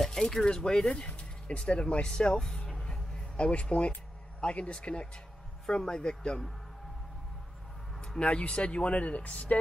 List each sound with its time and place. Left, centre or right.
0.0 s speech: centre
2.7 s music: centre
4.4 s speech: left
8.2 s speech: left